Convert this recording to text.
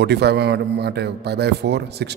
45 માટે pi by 4, 60.